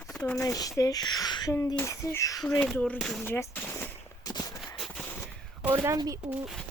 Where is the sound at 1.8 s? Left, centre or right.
Left.